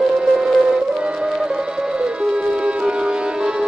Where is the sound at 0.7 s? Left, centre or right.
Right.